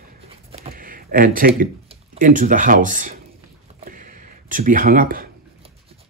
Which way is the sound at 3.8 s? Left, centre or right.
Right.